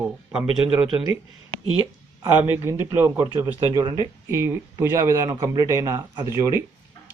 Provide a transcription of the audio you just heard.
పంపించడం జరుగుతుంది. మీకు ఇందుట్లో ఇంకోటి చూపిస్తాను చూడండి. ఈ పూజా విధానం కంప్లీట్ అయిన అది జోడి.